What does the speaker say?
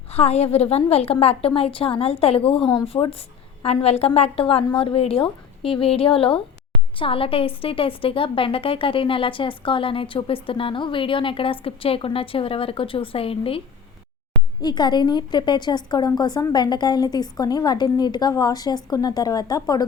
Hi everyone, welcome back to my channel Telugu Home Foods and welcome back to one more video. ఈ వీడియోలో చాలా టేస్టీగా బెండకాయ కర్రీని ఎలా చేసుకోవాలనేది చూపిస్తున్నాను. వీడియోని ఎక్కడ స్కిప్ చేయకుండా చివరి వరకు చూసేయండి. ఈ కర్రీని ప్రిపేర్ చేసుకోవడం కోసం బెండకాయల్ని తీసుకొని వాటిని నీట్గా వాష్ చేసుకున్న తర్వాత పొడుగ్గా